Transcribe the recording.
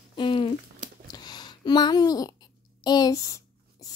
Mommy is.